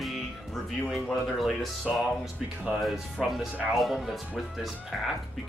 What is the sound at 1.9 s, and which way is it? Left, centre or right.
Speech, centre.